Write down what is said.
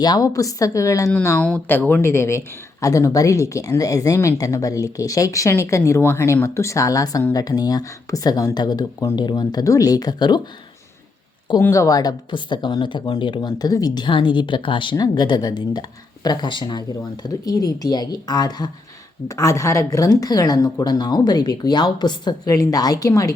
ಯಾವ ಪುಸ್ತಕಗಳನ್ನು ನಾವು ತಗೊಂಡಿದ್ದೇವೆ ಅದನ್ನು ಬರೀಲಿಕ್ಕೆ, ಅಂದರೆ ಅಸೈನ್ಮೆಂಟನ್ನು ಬರೀಲಿಕ್ಕೆ, ಶೈಕ್ಷಣಿಕ ನಿರ್ವಹಣೆ ಮತ್ತು ಶಾಲಾ ಸಂಘಟನೆಯ ಪುಸ್ತಕವನ್ನು ತೆಗೆದುಕೊಂಡಿರುವಂಥದ್ದು ಲೇಖಕರು ಕೊಂಗವಾಡ ಪುಸ್ತಕವನ್ನು ತಗೊಂಡಿರುವಂಥದ್ದು ವಿದ್ಯಾನಿಧಿ ಪ್ರಕಾಶನ ಗದಗದಿಂದ ಪ್ರಕಾಶನ ಆಗಿರುವಂಥದ್ದು. ಈ ರೀತಿಯಾಗಿ ಆಧಾರ ಗ್ರಂಥಗಳನ್ನು ಕೂಡ ನಾವು ಬರಿಬೇಕು. ಯಾವ ಪುಸ್ತಕಗಳಿಂದ ಆಯ್ಕೆ ಮಾಡಿ.